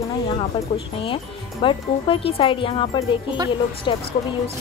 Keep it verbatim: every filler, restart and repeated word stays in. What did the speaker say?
ना यहाँ पर कुछ नहीं है, बट ऊपर की साइड यहाँ पर देखिए ये लोग स्टेप्स को भी यूज़।